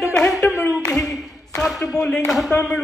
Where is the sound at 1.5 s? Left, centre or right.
Centre.